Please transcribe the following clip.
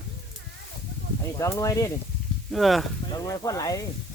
อันนี้สองหน่วยดินี่ เออ สองหน่วยคนไหลดิ